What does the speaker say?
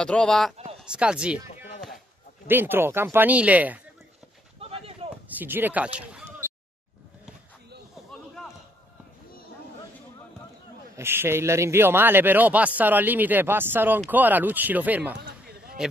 Trova Scalzi, dentro Campanile, si gira e calcia. Esce il rinvio male però, Passaro al limite, Passaro ancora, Lucci lo ferma. E